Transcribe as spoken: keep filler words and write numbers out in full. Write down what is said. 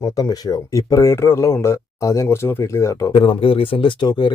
മൊത്തം വിഷയമാവും. ഇപ്പോൾ റേഡിയേറ്റർ ഉള്ളതുകൊണ്ട് അത് ഞാൻ കുറച്ചുകൂടെ ഫിൽ ചെയ്ത കേട്ടോ. പിന്നെ നമുക്ക് റീസെന്റ് സ്റ്റോക്ക് കയറി.